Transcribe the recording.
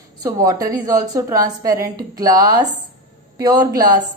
So water is also transparent. Glass, pure glass.